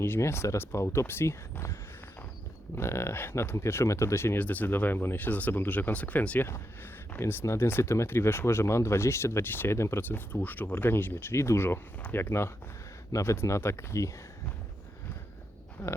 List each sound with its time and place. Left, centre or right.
0.0 s speech: left
4.4 s speech: left
7.2 s speech: left
10.0 s speech: left
12.0 s speech: left
13.2 s speech: left
15.8 s speech: left